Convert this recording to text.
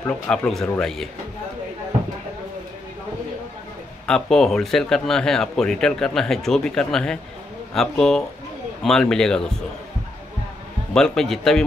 आप लोग ज़रूर आइए। आपको होलसेल करना है, आपको रिटेल करना है, जो भी करना है आपको माल मिलेगा दोस्तों। बल्क में जितना भी।